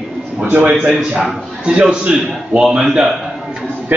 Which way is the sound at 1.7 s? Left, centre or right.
Right.